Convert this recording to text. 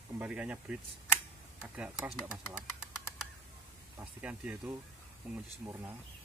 Kembalikannya bridge agak keras tidak masalah. Pastikan dia itu mengunci sempurna.